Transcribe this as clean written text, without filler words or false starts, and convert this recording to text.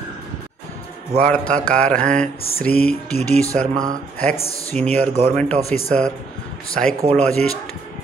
वार्ताकार हैं Shri D D Sharma, ex senior government officer, psychologist.